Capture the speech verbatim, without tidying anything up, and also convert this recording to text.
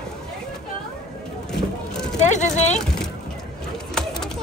Here's Izzy.